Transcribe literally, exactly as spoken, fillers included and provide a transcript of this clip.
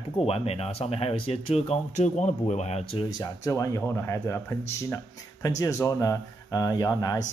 不够完美呢，上面还有一些遮光遮光的部位，我还要遮一下。遮完以后呢，还要给它喷漆呢。喷漆的时候呢，呃，也要拿一些。